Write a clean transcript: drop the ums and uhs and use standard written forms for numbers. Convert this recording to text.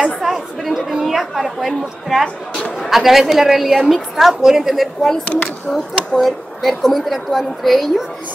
Súper entretenidas para poder mostrar a través de la realidad mixta, poder entender cuáles son nuestros productos, poder ver cómo interactúan entre ellos.